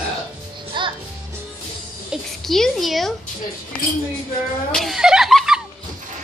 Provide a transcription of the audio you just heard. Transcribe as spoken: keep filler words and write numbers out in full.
Uh, excuse you. Excuse me, girl.